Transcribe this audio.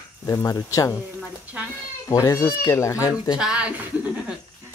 De Maruchan. De Maruchan. Por eso es que la gente... Maruchan.